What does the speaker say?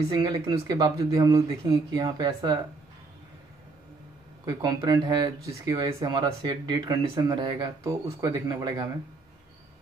Missing है, लेकिन उसके बावजूद भी हम लोग देखेंगे कि यहाँ पे ऐसा कोई कंपोनेंट है जिसकी वजह से हमारा set dead condition में रहेगा, तो उसको देखना पड़ेगा हमें।